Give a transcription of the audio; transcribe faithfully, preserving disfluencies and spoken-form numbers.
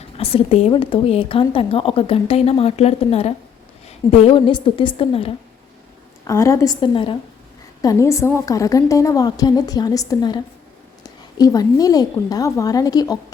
అసలు దేవుడితో ఏకాంతంగా ఒక గంట అయినా మాట్లాడుతున్నారా? దేవుణ్ణి స్తుతిస్తున్నారా? ఆరాధిస్తున్నారా? కనీసం ఒక అరగంటైనా వాక్యాన్ని ధ్యానిస్తున్నారా? ఇవన్నీ లేకుండా వారానికి ఒకే.